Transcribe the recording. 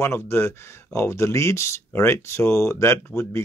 One of the leads, all right? So that would be